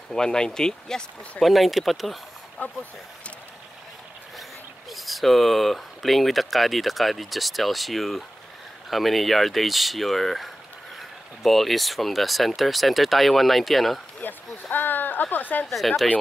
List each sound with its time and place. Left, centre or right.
0.1 s speech: centre
1.4 s speech: centre
4.9 s speech: centre
14.2 s speech: left
15.6 s speech: centre